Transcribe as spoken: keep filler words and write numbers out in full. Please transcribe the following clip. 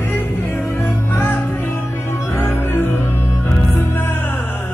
Here if I can't be with you tonight.